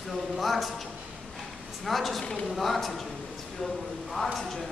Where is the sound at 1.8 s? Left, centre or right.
Centre.